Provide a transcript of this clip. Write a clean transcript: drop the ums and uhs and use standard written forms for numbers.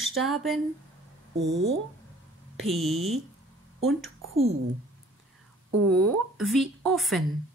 Buchstaben O, P und Q. O wie Ofen.